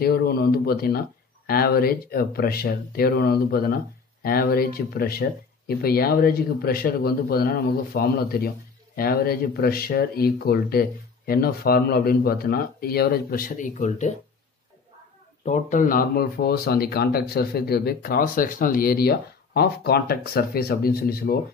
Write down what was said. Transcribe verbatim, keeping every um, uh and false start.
Third one வந்து பார்த்தீங்கன்னா average pressure. Third one வந்து பார்த்தீங்கன்னா ஆவரேஜ் ப்ரெஷர். இப்போ ஆவரேஜுக்கு ப்ரெஷருக்கு வந்து பார்த்தீங்கன்னா நமக்கு ஃபார்முலா தெரியும். Average pressure equal to என்ன ஃபார்முலா அப்படின்னு பார்த்தோன்னா, average pressure equal to total normal force on the contact surface by cross sectional area of contact surface அப்படின்னு சொல்லி சொல்லுவோம்.